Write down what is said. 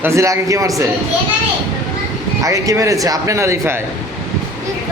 তানজিল, আগে কে মারছে? আগে কে মেরেছে, আপনি না রিফায়?